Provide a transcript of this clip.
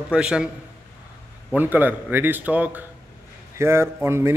Corporation, one color ready stock. Here one mini.